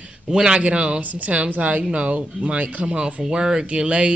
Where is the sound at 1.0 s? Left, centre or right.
Right.